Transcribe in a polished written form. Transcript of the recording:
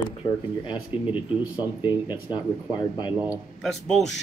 Clerk, and you're asking me to do something that's not required by law. That's bullshit.